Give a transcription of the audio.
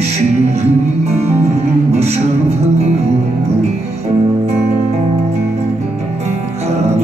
שירי ומשב הרוח.